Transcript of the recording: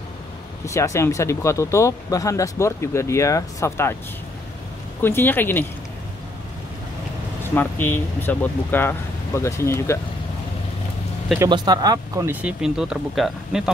Sisi AC yang bisa dibuka tutup, bahan dashboard juga dia soft touch. Kuncinya kayak gini. Smart key bisa buat buka bagasinya juga. Kita coba start up, kondisi pintu terbuka. Ini.